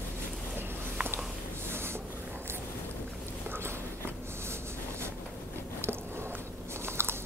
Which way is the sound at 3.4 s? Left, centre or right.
Right.